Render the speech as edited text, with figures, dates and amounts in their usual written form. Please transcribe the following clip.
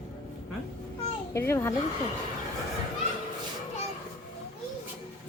হ্যাঁ? এটা ভালো কিছু।